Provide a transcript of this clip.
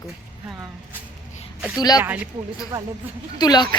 हा. तुला आली, पोलीस आले. तुला.